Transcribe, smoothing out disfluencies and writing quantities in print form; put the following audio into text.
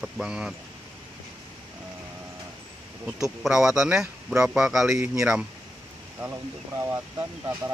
Cepet banget. Terus untuk perawatannya berapa kali nyiram? Kalau untuk perawatan rata-rata.